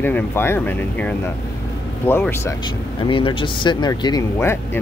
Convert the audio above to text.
An environment in here in the blower section. I mean, they're just sitting there getting wet.